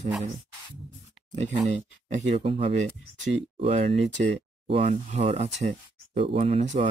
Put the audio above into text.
হয়ে যাবে। এখানে একই রকমভাবে থ্রি ওয়ার নিচে ওয়ান হর আছে, তো ওয়ান মাইনাস।